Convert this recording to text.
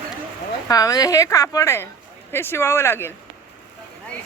हा, म्हणजे हे कापड आहे, हे शिवावं लागेल.